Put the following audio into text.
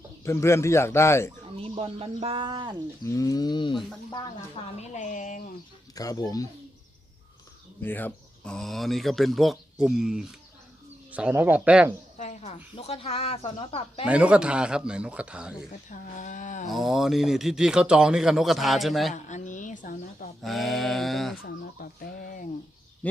เพื่อนๆที่อยากได้ อันนี้บอลบ้าน อืม ๆบอลบ้านๆราคาไม่แรง ครับผม นี่ครับ อ๋อ นี่ก็เป็นพวกกลุ่มสาวน้อยปะแป้ง ใช่ค่ะ นกกระทาสาวน้อยปะแป้ง ไหนนกกระทาครับ ไหนนกกระทาเอ่ย นกกระทา อ๋อ นี่ที่เขาจองนี่กับนกกระทาใช่ไหม ค่ะอันนี้สาวน้อยปะแป้ง อ่า ตัวนี้สาวน้อยปะแป้ง